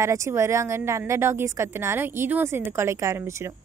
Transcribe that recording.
யாராச்சும் வராங்கன்னு அந்த டாகிஸ் கத்துனாலும் இதுவும் சேர்ந்து குலைக்க ஆரம்பிச்சிடும்.